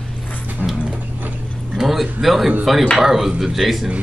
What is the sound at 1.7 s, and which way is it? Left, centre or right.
A man's voice, centre.